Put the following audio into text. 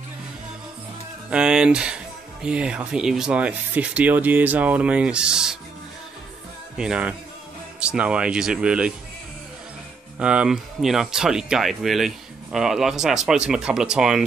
And yeah, I think he was like 50 odd years old. I mean, it's, you know, it's no age, is it really? You know, totally gutted, really. Like I say, I spoke to him a couple of times.